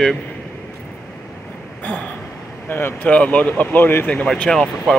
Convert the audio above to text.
I haven't uploaded anything to my channel for quite a